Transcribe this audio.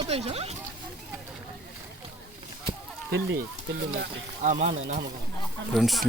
Telli, telli. Mana, nama. Friends.